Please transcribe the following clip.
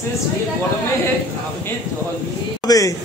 গরমে ঘামে জল। হবে।